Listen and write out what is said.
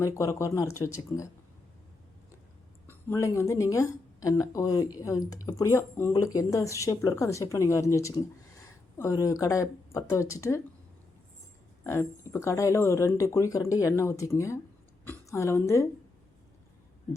மாதிரி கொர கொரன்னு அரைச்சி வச்சுக்கோங்க. முள்ளங்கி வந்து நீங்கள் என்ன எப்படியோ உங்களுக்கு எந்த ஷேப்பில் இருக்கோ அந்த ஷேப்பில் நீங்கள் அரிஞ்சு வச்சுக்கோங்க. ஒரு கடாயை பற்ற வச்சுட்டு இப்போ கடாயில் ஒரு 2 குழிக்கரண்டி எண்ணெய் ஊற்றிக்கங்க. அதில் வந்து.